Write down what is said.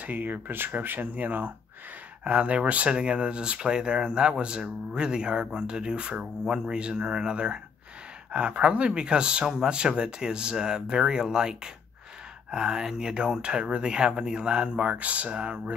To your prescription, you know. They were sitting in a display there, and that was a really hard one to do for one reason or another. Probably because so much of it is very alike, and you don't really have any landmarks.